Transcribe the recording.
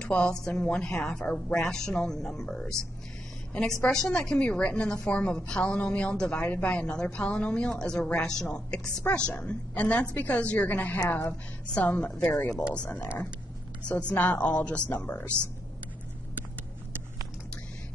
Twelfths and 1/2 are rational numbers. An expression that can be written in the form of a polynomial divided by another polynomial is a rational expression, and that's because you're going to have some variables in there. So it's not all just numbers.